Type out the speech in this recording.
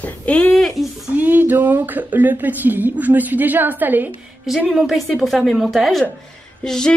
Et ici donc le petit lit où je me suis déjà installée. J'ai mis mon PC pour faire mes montages. J'ai